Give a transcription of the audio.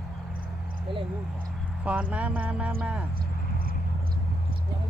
ฟอร์ดมา มา มา มา